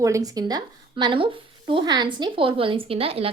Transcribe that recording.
Foldings కింద మనము 2 హ్యాండ్స్ని 4 foldings కింద ఇలా.